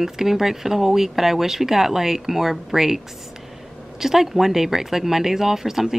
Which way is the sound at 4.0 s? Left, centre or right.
Centre.